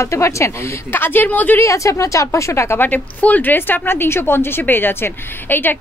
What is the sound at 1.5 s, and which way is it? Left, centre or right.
A woman's voice, left.